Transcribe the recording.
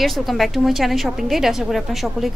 Welcome back to my channel Shopping Guide. আশা করি আপনারা সকলেই।